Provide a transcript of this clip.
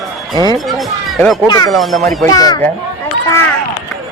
ம், ஏதோ கூட்டத்தில் வந்த மாதிரி போயிட்டே இருக்க.